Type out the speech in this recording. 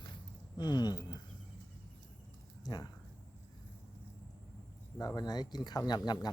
เนี่ย เราไปไหนกินข้าวหยับหยับหยับ